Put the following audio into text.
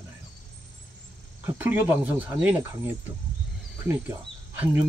그 불교 방송 4년이나 강의했던. 그러니까 한유.